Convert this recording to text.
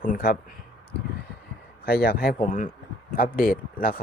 คุณครับ ใครอยากให้ผมอัปเดตราคา